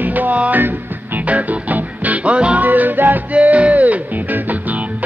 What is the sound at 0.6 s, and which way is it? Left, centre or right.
Music, right.